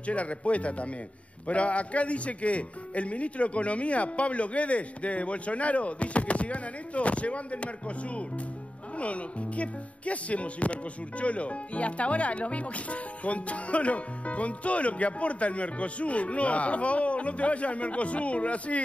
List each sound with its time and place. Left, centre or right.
0.0 s speech: left